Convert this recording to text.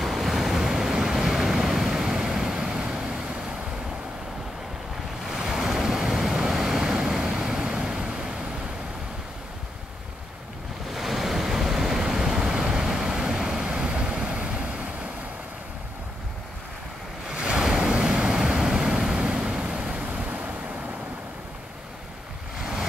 (no speech)